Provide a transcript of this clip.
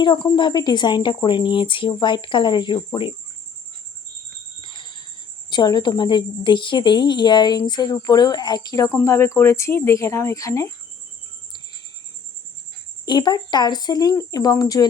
এরকমভাবে ডিজাইনটা করে নিয়েছি হোয়াইট কালারের উপরে। চলো তোমাদের দেখিয়ে দেই, ইয়াররিংসের উপরেও একই রকমভাবে করেছি, দেখে নাও এখানে। এবার টার্সেলিং এবং জুয়েলারি।